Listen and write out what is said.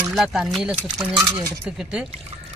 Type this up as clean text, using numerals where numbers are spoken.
நல்லா தண்ணியில் சுத்தம் செஞ்சு எடுத்துக்கிட்டு.